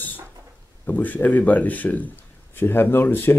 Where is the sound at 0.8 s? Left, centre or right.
Left.